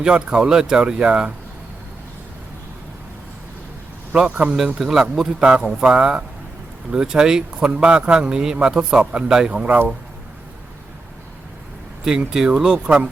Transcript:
ยอดเขาเลิศจริยา เพราะคำนึงถึงหลักมุทิตาของฟ้า หรือใช้คนบ้าคลั่งนี้มาทดสอบอันใดของเรา จิ่งจิ่วลูบคลำ